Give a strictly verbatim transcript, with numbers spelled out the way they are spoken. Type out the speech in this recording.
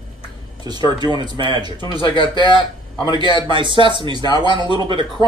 To start doing its magic. As soon as I got that, I'm gonna add my sesames. Now I want a little bit of crunch.